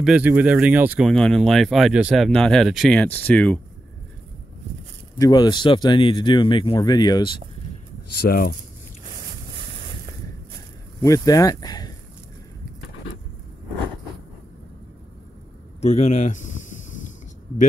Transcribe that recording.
Busy with everything else going on in life, I just have not had a chance to do other stuff that I need to do and make more videos. So with that, we're gonna bid.